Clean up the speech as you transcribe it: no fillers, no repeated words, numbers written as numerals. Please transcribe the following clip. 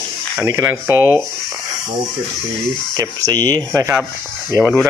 อันนี้กำลังโป๊ะ โมเก็บสี เก็บสีนะครับ เดี๋ยวมาดู